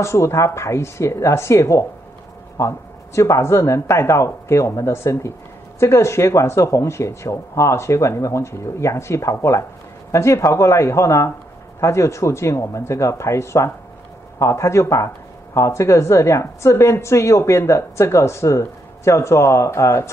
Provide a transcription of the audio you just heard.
速它排泄啊卸货啊，就把热能带到给我们的身体。这个血管是红血球啊，血管里面红血球，氧气跑过来，氧气跑过来以后呢，它就促进我们这个排酸，啊，它就把这个热量，这边最右边的这个是叫做。